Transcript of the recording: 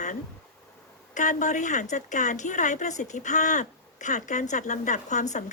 าร การบริหารจัดการที่ไร้ประสิทธิภาพ ขาดการจัดลำดับความสำ